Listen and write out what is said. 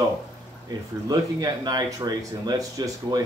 So if you're looking at nitrates, and let's just go